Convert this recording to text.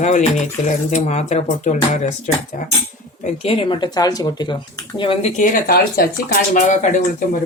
தலைவலி நேற்றுலேருந்து மாத்திரை போட்டு ஒரு நாள் ரெஸ்ட் எடுத்தா. இப்போ கீரை மட்டும் தாளித்து கொட்டிக்கலாம். இங்கே வந்து கீரை தாளிச்சாச்சு. காஞ்ச மிளகா, கடுகு, உளுத்தம்.